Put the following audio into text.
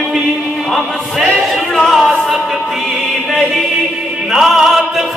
भी हमसे छुड़ा सकती नहीं नात।